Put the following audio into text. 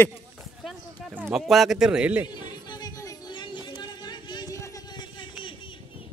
ಮಕ್ಕಳಾಕತ್ತೀರ ಇಲ್ಲಿ.